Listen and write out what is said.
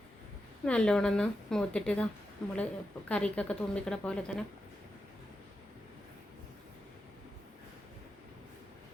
നല്ലോണം ഒന്ന് മൂത്തിട്ട് ഇതാ നമ്മൾ കറിക്കൊക്കെ തൂമ്പിക്കണ പോലെ തന്നെ.